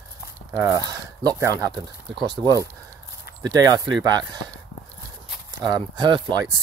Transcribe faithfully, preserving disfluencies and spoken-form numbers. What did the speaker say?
Uh, lockdown happened across the world. The day I flew back, um, her flights